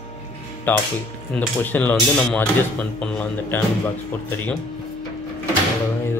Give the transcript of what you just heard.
Top இந்த பொசிஷனில் வந்து நம்ம அட்ஜஸ்ட்மெண்ட் பண்ணலாம் இந்த டேண்ட் பாக்ஸ் பொறுத்த வரைக்கும். அவ்வளோதான் இது.